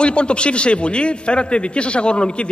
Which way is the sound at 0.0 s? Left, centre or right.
Left.